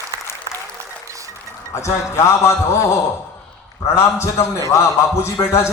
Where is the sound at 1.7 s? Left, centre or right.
Left.